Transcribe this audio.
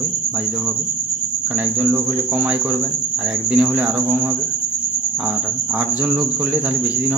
বাধিত হবে, কারণ একজন লোক হলে কম আয় করবেন, আর একদিনে হলে আরও কম হবে, আর 8 জন লোক করলে তাহলে বেশি দিন।